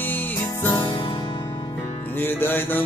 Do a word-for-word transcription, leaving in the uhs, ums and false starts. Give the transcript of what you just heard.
Не дай нам.